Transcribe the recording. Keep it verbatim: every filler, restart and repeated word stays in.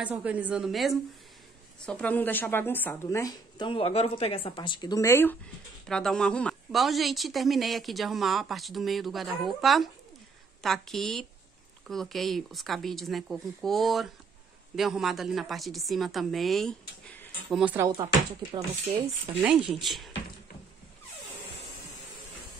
Organizando mesmo, só pra não deixar bagunçado, né? Então, agora eu vou pegar essa parte aqui do meio pra dar uma arrumada. Bom, gente, terminei aqui de arrumar a parte do meio do guarda-roupa. Tá aqui, coloquei os cabides, né, cor com cor. Dei uma arrumada ali na parte de cima também. Vou mostrar outra parte aqui pra vocês também, gente.